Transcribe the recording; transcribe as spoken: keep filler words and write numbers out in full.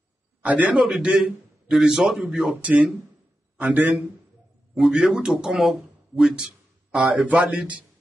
At the end of the day, the result will be obtained, and then we'll be able to come up with uh, a valid.